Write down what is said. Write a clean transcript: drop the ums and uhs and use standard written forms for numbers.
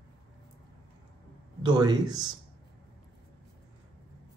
2.